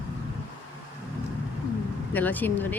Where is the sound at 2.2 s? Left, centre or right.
Centre.